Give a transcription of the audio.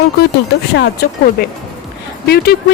করে তুলতেও সাহায্য করবে। বিউটি।